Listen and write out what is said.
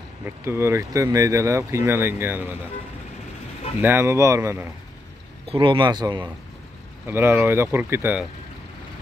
Bir tup o'rikni maydalab qiymalangani mana. Nami bor mana. Quruq emas ammo. Biror oyda qurib ketadi.